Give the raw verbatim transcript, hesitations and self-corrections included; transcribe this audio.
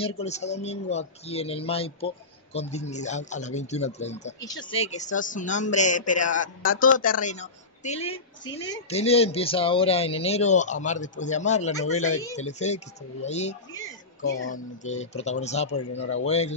Miércoles a domingo aquí en el Maipo, con Dignidad, a las veintiuna treinta. Y yo sé que sos un hombre, pero a todo terreno. ¿Tele? ¿Cine? Tele empieza ahora en enero, Amar después de Amar, la novela de Telefe, que estoy ahí, Bien, con, que es protagonizada por Eleonora Wexler.